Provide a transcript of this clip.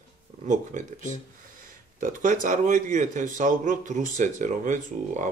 მოქმედებს. და თქვენ წარმოიდგინეთ, ეს საუბრობთ რუსეთზე, რომელიც.